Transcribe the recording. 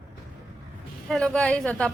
Hello guys, आता.